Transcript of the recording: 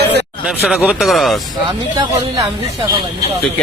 ব্যবসাটা কবে তো করস? আমি তা করি না, আমি রিক্সা চালাই। তুই?